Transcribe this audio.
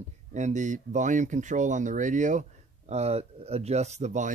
And the volume control on the radio adjusts the volume.